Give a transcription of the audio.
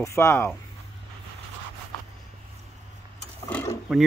File. When